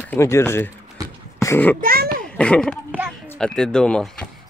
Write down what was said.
Ну, держи. Да ну! А ты думал.